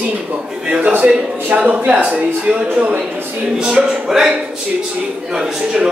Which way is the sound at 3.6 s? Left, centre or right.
Centre.